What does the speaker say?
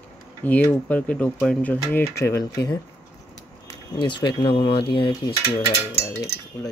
ये ऊपर के दो पॉइंट जो हैं ये ट्रेवल के हैं, इसको इतना घुमा दिया है कि इसकी वायरें बिल्कुल।